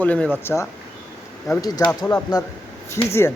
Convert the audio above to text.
কোলে মেয়ে বাচ্চা। গাভীটির জাত হলো আপনার ফিজিয়ান।